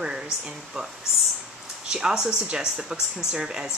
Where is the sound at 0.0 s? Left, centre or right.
Centre.